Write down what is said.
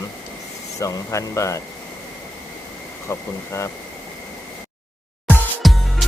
2,000 บาท ขอบคุณครับ